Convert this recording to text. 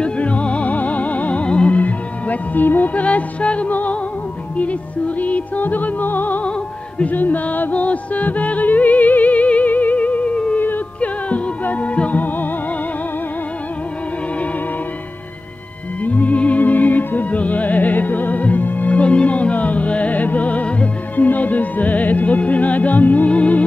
Blanc. Voici mon prince charmant, il sourit tendrement, je m'avance vers lui, le cœur battant. Minute brève, comme en un rêve, nos deux êtres pleins d'amour.